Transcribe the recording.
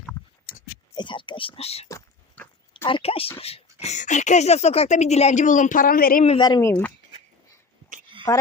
Evet arkadaşlar. Arkadaşlar. Arkadaşlar, sokakta bir dilenci buldum. Param vereyim mi vermeyeyim mi? Para.